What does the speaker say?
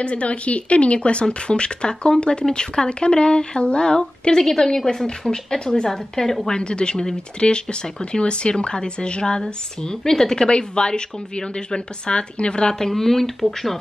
Temos então aqui a minha coleção de perfumes que está completamente desfocada. Câmara, hello! Temos aqui então a minha coleção de perfumes atualizada para o ano de 2023. Eu sei, continua a ser um bocado exagerada, sim. No entanto, acabei vários, como viram, desde o ano passado e na verdade tenho muito poucos novos.